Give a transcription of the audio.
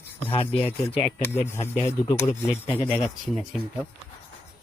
ধার দেওয়া চলছে, একটা ব্লেড ধার দেওয়া, দুটো করে ব্লেডটাকে দেখাচ্ছি মেশিনটাও।